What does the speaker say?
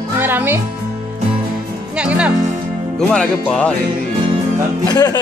Rame-rame. Nyak nginep. Rumah lagi, Pak, ini.